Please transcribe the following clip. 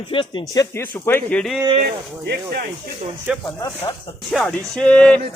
25, 330 रुपये केडी, 180, 250, 60, 700, 250.